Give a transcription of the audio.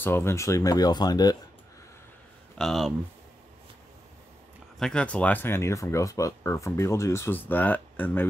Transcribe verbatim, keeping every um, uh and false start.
So eventually maybe I'll find it. Um, I think that's the last thing I needed from Ghostbusters or from Beetlejuice was that, and maybe.